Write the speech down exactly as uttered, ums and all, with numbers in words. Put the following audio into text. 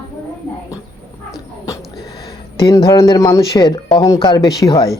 তিন ধরনের মানুষের অহংকার বেশি হয়।